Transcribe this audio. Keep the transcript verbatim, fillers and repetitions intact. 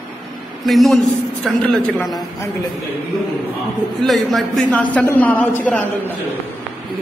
இன்னும் கொஞ்சம் சென்டரில் வச்சுக்கலாண்ணே ஆங்கிள். இல்லை, நான் இப்படி நான் சென்டரில் நான் நான் வச்சுக்கிறேன் ஆங்கிள்.